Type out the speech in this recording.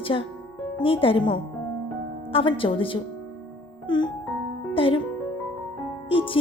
നീ തരുമോ? അവൻ ചോദിച്ചു. തരും. ഈ.